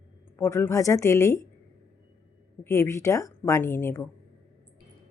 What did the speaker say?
পটল ভাজা তেলেই গ্রেভিটা বানিয়ে নেব।